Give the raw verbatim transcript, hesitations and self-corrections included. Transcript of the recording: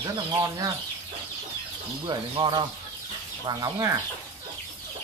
Rất là ngon nhá. Túi bưởi này ngon không? Vàng ngóng à.